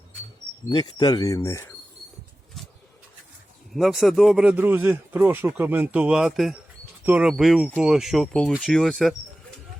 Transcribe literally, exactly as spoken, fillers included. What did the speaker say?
Нектарини. На все добре, друзі. Прошу коментувати, хто робив, у кого що вийшло.